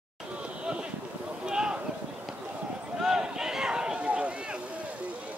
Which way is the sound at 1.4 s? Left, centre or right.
Centre.